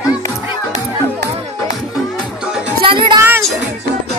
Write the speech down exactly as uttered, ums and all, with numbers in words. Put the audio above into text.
Janvi dance.